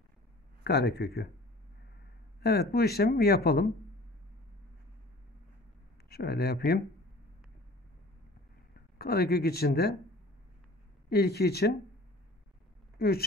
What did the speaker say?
Karekökü. Evet, bu işlemi bir yapalım. Şöyle yapayım. Karekök içinde ilki için 3.